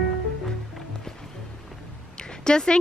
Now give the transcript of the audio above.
Just in